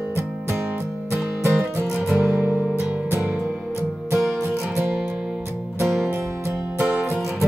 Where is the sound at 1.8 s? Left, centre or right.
Centre.